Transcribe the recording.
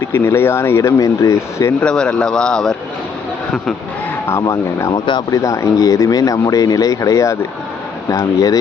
நிலையான இடம் என்று சென்றவர் அல்லவா அவர். ஆமாங்க, நமக்கும் அப்படிதான். இங்கே எதுவுமே நம்முடைய நிலை கிடையாது. நாம் எதை